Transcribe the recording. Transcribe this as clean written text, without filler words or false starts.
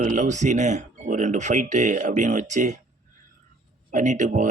Love Seenu, ஒரு ரெண்டு fight அப்படின்னு வச்சு பண்ணிட்டு போக.